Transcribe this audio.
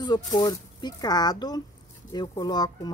Isopor picado, eu coloco